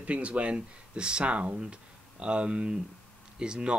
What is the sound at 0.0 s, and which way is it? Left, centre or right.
Speech, right.